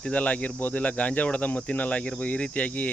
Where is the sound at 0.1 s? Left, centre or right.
Left.